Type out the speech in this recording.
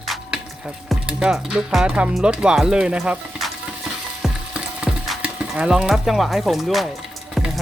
ครับนี่ก็ลูกค้าทำรสหวานเลยนะครับ ลองนับจังหวะให้ผมด้วย